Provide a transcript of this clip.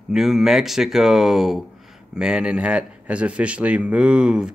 New Mexico. Man in hat has officially moved.